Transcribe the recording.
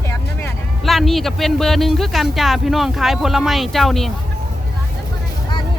แถมนะแม่เนี่ย ร้านนี้ก็เป็นเบอร์หนึ่งคือกันจ้าพี่น้องขายผลไม้เจ้านี่ ร้านนี้